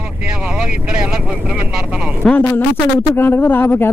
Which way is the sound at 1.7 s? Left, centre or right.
Centre.